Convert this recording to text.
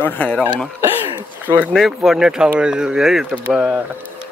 हानेर आउन। सोच्नै पर्ने ठाउँ रहेछ है यो त बा।